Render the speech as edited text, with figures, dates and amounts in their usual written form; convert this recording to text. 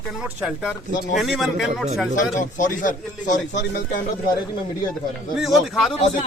Cannot shelter. Anyone cannot shelter. Sorry sir, sorry, sorry, میں camera دکھا رہیا جی، میں میڈیا دکھا رہیا۔ نہیں، اوہ دکھا دیو تسیں۔